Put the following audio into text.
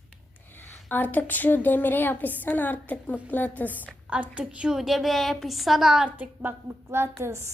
Artık şu demire yapışsan artık mıknatıs. Artık şu demire yapışsana artık bak mıknatıs.